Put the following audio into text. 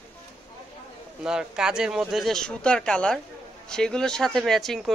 আপনার কাজের মধ্যে যে সুতার কালার সেগুলোর সাথে ম্যাচিং।